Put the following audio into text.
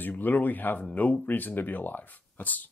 You literally have no reason to be alive. That's